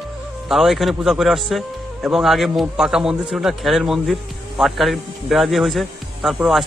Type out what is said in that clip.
তারাও এখানে পূজা করে আসছে। এবং আগে পাকা মন্দির ছিল না, খেরের মন্দির, পাটকাঠির বেড়া দিয়ে হয়েছে। তারপরে।